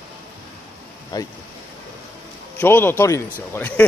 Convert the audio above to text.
はい。今日の鳥ですよ、これ。